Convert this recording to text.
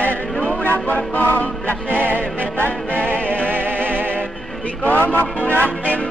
Ternura por complacerme tal vez, y como juraste.